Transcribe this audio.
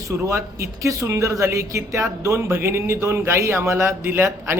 सुरुवात इतकी सुंदर झाली की त्या दोन भगिनींनी दोन गायी आम्हाला दिल्यात आणि.